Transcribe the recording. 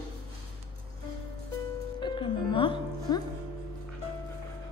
Good girl, Mama. Huh?